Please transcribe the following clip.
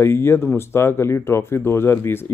Syed Mushtaq Ali trophy 2020।